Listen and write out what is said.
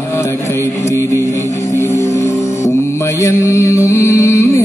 Kaithiri ഉമ്മയെന്നും.